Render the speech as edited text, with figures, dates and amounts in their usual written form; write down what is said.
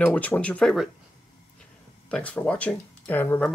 Know which one's your favorite. Thanks for watching, and remember